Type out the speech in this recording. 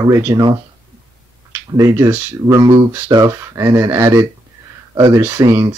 Original. They just removed stuff and then added other scenes.